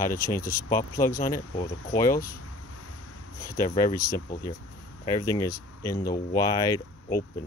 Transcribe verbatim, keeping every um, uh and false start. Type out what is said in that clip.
How to change the spark plugs on it or the coils. They're very simple here. Everything is in the wide open.